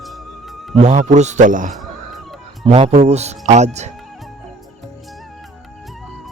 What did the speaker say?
মহাপুরুষতলা। মহাপুরুষ আজ।